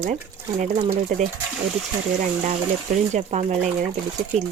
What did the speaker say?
അതിനായിട്ട് നമ്മുടെ വീട്ടിൽ ഒരു ചെറിയൊരു അണ്ടാവിൽ എപ്പോഴും ജപ്പാൻ വെള്ളം ഇങ്ങനെ പിടിച്ച് ഫില്ല്.